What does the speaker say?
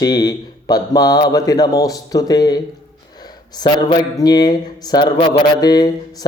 పద్మావతి నమోస్తుతే. సర్వజ్ఞే సర్వవరదే.